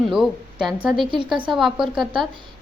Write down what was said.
लोक त्यांचा देखील कसा वापर करतात.